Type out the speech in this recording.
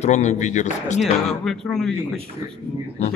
Электронном виде распространить? Нет, в электронном виде хоть сейчас.